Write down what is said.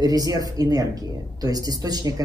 Резерв энергии, то есть источник.